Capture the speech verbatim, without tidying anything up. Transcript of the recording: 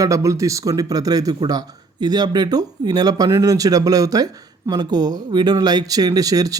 డబ్బులు తీసుకోండి ప్రతి రైతు కూడా. ఇది అప్డేటు. ఈ నెల పన్నెండు నుంచి డబ్బులు అవుతాయి మనకు. వీడియోను లైక్ చేయండి, షేర్ చేయండి.